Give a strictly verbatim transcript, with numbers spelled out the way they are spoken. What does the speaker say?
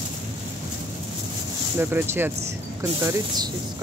Depreciați, cântăriți și